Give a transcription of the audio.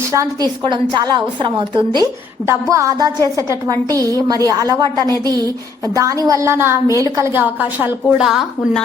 విశ్రాంతి తీసుకోవడం చాలా అవసరం అవుతుంది. డబ్బు ఆదా చేసేటటువంటి మరి అలవాటు అనేది దాని వలన మేలు కలిగే అవకాశాలు కూడా ఉన్నాయి.